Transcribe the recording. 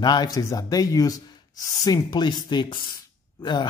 Knives is that they use Simplistics.